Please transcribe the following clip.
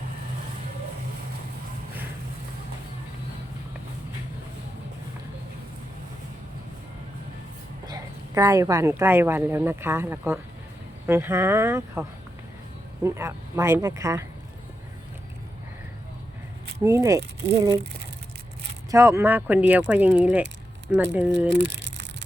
ใกล้วันใกล้วันแล้วนะคะ แล้วก็ หาเขา เอาไว้นะคะ นี่แหละยายเล็ก ชอบมากคนเดียวก็อย่างนี้แหละ มาเดิน